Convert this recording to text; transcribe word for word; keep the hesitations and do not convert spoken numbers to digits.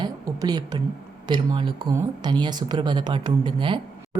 உப்பிலியப்பன் பெருமாளுக்கும் தனியாக சுப்பிரபாத பாட்டு உண்டுங்க.